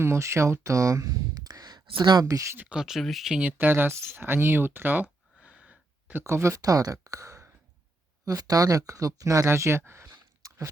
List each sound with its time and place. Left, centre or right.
0.0 s speech: right
2.2 s speech: right
2.6 s speech: centre
3.4 s speech: right
5.4 s a sound: centre
6.2 s speech: right
10.4 s chewing: right